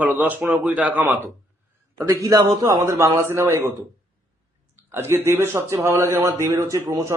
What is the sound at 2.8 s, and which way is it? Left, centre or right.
Speech, right.